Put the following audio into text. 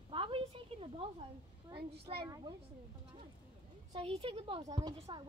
Why were you taking the balls out and just letting it waste them? So he took the balls and then just like.